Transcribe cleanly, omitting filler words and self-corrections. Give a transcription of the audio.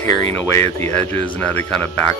Tearing away at the edges and how to kind of back